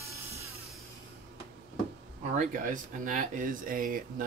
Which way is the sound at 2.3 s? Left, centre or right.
Right.